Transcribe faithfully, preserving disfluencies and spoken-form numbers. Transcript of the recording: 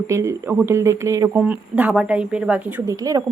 Hotel hotel দেখলে এরকম ধাবা টাইপের বা কিছু দেখলে এরকম।